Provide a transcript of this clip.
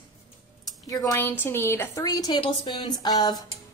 You're going to need 3 tablespoons of